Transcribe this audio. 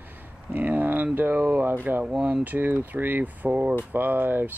And oh, I've got 1, 2, 3, 4, 5,